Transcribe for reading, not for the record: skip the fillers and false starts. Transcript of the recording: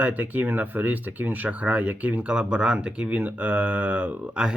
Який він аферист, який він шахрай, який він колаборант, який він агент.